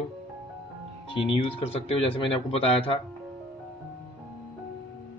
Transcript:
चीनी यूज़ कर सकते हो जैसे मैंने आपको बताया था।